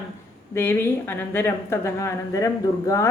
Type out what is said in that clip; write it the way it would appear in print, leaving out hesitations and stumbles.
ദേവി അനന്തരം തതഃ അനന്തരം ദുർഗാ.